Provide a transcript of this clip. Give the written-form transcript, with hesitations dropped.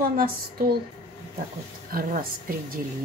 На стол. Так вот распределим.